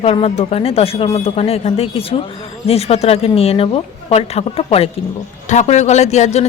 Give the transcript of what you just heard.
দশকর্মার দোকানে এখান থেকে কিছু জিনিসপত্র আগে নিয়ে নেব, পরে ঠাকুরটা পরে কিনবো। ঠাকুরের গলায় দেওয়ার জন্য।